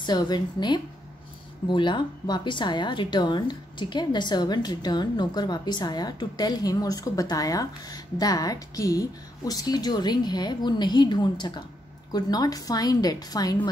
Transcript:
Servant ने बोला, वापस आया, रिटर्न, ठीक है, the servant return, नौकर वापस आया, to tell him, और उसको बताया, दैट कि उसकी जो रिंग है वो नहीं ढूंढ सका, could not find it, find.